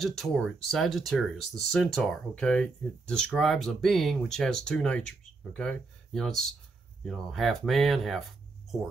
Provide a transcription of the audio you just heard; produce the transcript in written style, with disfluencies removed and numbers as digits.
Sagittarius, the centaur, okay, it describes a being which has two natures, okay? You know, it's, you know, half man, half horse.